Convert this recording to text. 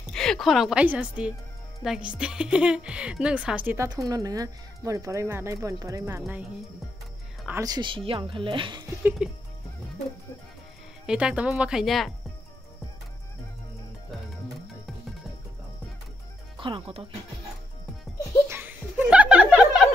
Khorang pai sasti. Dagisti. Nwng sasti ta thungno nwng. Boni porai manai, boni porai manai he. Al susi yang khale. Ei tak tamo ma khaina. Khorang kotor khe.